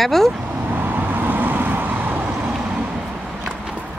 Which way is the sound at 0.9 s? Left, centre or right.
Right.